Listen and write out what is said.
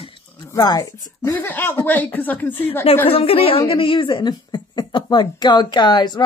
Right. Move it out the way because I can see that. No, because I'm gonna use it in a minute. Oh my God, guys.